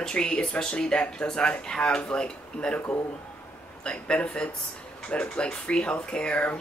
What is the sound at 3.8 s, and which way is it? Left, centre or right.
A woman's voice, left.